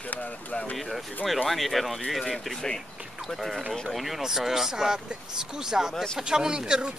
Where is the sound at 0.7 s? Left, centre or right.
Centre.